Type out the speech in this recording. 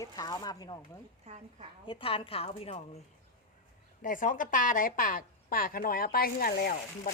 ห็ดขาวมาพี่น้องเบิ่ง ทานขาว เห็ดทานขาวพี่น้องนี่ ได้สองกระตาได้ปากขน่อยเอาไปเฮือนแล้วบ่